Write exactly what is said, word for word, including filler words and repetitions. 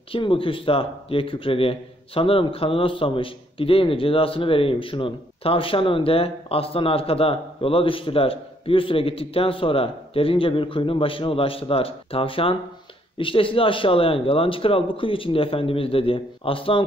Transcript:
Kim bu küstah diye kükredi. Sanırım kanına susamış. Gideyim de cezasını vereyim şunun. Tavşan önde, aslan arkada yola düştüler. Bir süre gittikten sonra derince bir kuyunun başına ulaştılar. Tavşan, işte sizi aşağılayan yalancı kral bu kuyu içinde efendimiz dedi. Aslan